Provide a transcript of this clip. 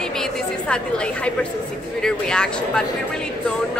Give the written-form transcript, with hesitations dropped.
Maybe this is a delayed hypersensitivity reaction, but we really don't